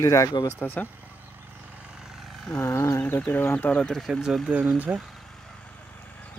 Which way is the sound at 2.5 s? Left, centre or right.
Left.